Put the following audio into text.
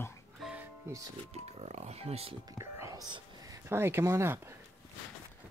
You sleepy girl. My sleepy girls. Hi, come on up.